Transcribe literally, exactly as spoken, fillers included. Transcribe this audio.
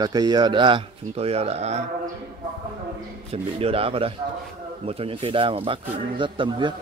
Là cây đa chúng tôi đã chuẩn bị đưa đá vào đây. Một trong những cây đa mà bác cũng rất tâm huyết.